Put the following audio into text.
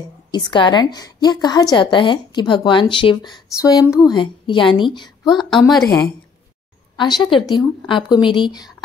इस कारण यह कहा जाता है कि भगवान शिव स्वयंभू हैं, यानी वह अमर हैं। आशा करती हूँ आपको मेरी।